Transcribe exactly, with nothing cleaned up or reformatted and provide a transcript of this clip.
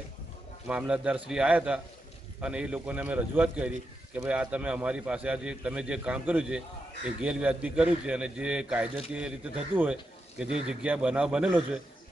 મામલતદાર શ્રી આવ્યા હતા અને એ લોકોને અમે રજૂઆત કરી કે ભાઈ, આ તમે અમારી પાસે આ જે તમે જે કામ કર્યું છે એ ગેરવ્યાજબી કર્યું છે અને જે કાયદાકીય રીતે થતું હોય કે જે જગ્યાએ બનાવ બનેલો છે.